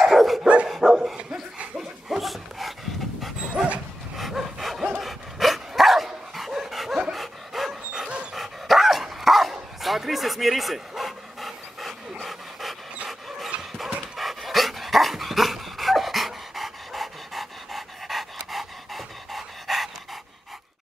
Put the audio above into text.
Sakri se, smiri se.